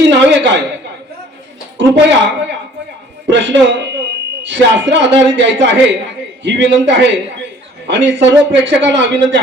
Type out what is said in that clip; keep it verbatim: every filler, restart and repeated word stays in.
नावे काय? कृपया प्रश्न शास्त्र आधारित द्यायचा आहे, ही विनंती आहे आणि सर्व प्रेक्षकांना विनंती आहे.